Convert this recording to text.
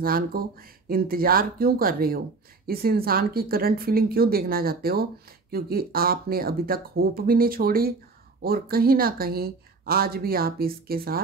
इंसान को इंतज़ार क्यों कर रहे हो, इस इंसान की करंट फीलिंग क्यों देखना चाहते हो? क्योंकि आपने अभी तक होप भी नहीं छोड़ी और कहीं ना कहीं आज भी आप इसके साथ।